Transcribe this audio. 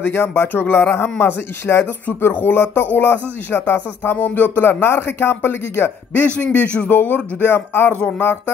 Degan bachoklari hammasi ishlaydi, super holatda olasiz, ishlatasiz, tamom deyaptilar. Narxi komplekiga 5500 dollar, juda ham arzon narxda.